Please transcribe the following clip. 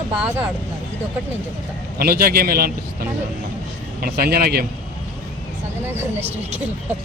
బాగా ఆడుతున్నారు. ఇది ఒకటి నేను చెప్తాను. తనుజ గేమ్ ఎలా అనిపిస్తుంది? తనుజ అన్న, మన సంజన గేమ్. సంజన గారు నెక్స్ట్ వీక్ వెళ్ళిపోతారు.